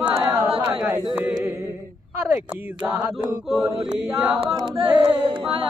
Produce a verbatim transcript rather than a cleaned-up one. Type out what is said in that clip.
মায়া লাগাইছে, আরে কি জাদু করিয়া বন্দে মায়া।